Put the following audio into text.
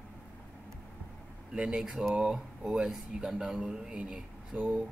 Linux or OS, you can download any. So.